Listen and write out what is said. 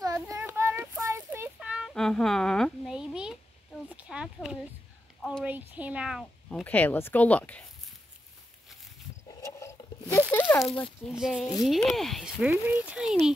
Other butterflies we found? Uh-huh. Maybe those caterpillars already came out. Okay, let's go look. This is our lucky day. Yeah, he's very, very tiny.